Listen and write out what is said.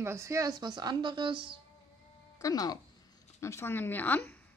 Was her ist was anderes. Genau. Dann fangen wir an.